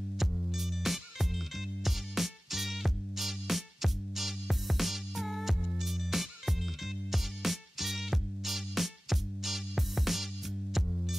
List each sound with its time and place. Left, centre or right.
0.2 s music: centre